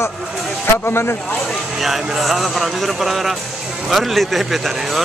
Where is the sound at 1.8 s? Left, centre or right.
Centre.